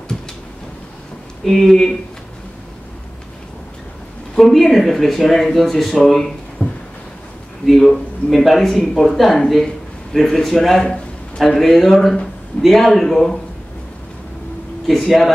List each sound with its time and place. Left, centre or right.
1.4 s speech: centre
4.4 s speech: centre
6.6 s a sound: left
7.6 s a man's voice: centre
14.9 s speech: centre